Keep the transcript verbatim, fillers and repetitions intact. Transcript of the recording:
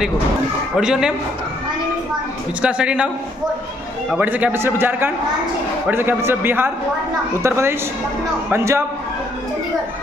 Very good. What is your name? My name is Manu. Which class study now? Four. Uh, what is the capital city of Jharkhand? Ranchi. What is the capital city of Bihar? Patna. Uttar Pradesh? Lucknow. Punjab? Chandigarh.